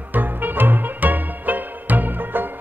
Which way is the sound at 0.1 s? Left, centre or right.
Right.